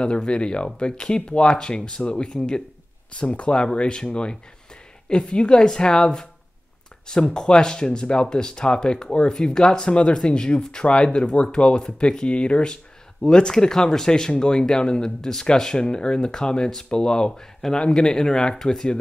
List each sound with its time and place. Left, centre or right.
0.0 s speech: left
7.3 s speech: centre